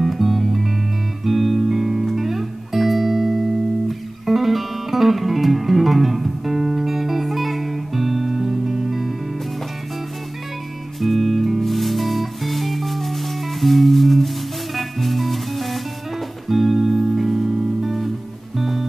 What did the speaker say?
(no speech)